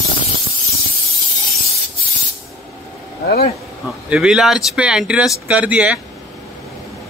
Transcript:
अरे हाँ, wheel arch पे एंटी रस्ट कर दिया है।